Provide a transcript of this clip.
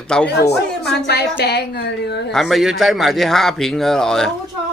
豆腐可以粟米餅啊！你個係咪要擠埋啲蝦片嘅落去？冇錯。